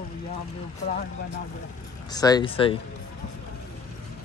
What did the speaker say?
यहाँ पे प्लांट बना हुआ है। सही सही।